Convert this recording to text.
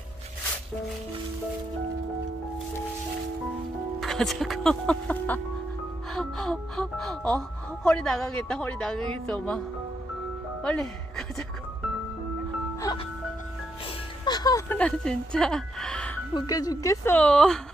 가자고. 허리 나가겠다, 허리 나가겠어, 엄마. 빨리 가자고. 나 진짜 웃겨 죽겠어.